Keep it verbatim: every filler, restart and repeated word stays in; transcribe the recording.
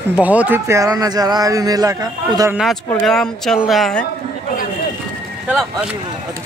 बहुत ही प्यारा नज़ारा है अभी मेला का। उधर नाच प्रोग्राम चल रहा है।